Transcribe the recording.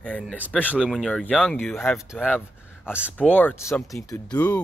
And especially when you're young, you have to have a sport, something to do.